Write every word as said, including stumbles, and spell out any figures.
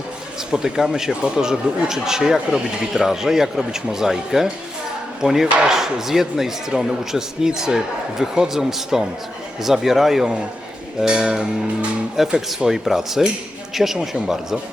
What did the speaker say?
Spotykamy się po to, żeby uczyć się, jak robić witraże, jak robić mozaikę, ponieważ z jednej strony uczestnicy, wychodząc stąd, zabierają em, efekt swojej pracy, cieszą się bardzo.